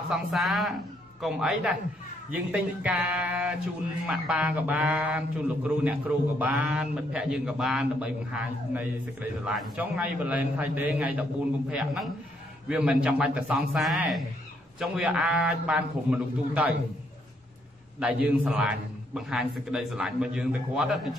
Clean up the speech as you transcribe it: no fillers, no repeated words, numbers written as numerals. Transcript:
សង្សារកុំអីដែរ យើងទិញផ្កាជូនម៉ាក់ប៉ាក៏បាន ជូនលោកគ្រូអ្នកគ្រូក៏បាន មិត្តភក្តិយើងក៏បាន ដើម្បីបង្ហាញនៃសេចក្តីស្រឡាញ់។ អញ្ចឹងថ្ងៃ Valentine Day ថ្ងៃ14កុម្ភៈហ្នឹង វាមិនចាំបាច់តែសង្សារ អញ្ចឹងវាអាចបានគ្រប់មនុស្សទូទៅដែលយើងស្រឡាញ់ បង្ហាញសេចក្តីស្រឡាញ់របស់យើងទៅគាត់។